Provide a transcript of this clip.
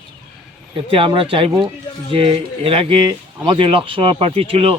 এতে আমরা চাইব যে এর আগে আমাদের লোকসভা প্রার্থী ছিল।